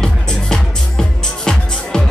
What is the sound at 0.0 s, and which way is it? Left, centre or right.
Music, centre.